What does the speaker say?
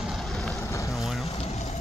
Pero bueno.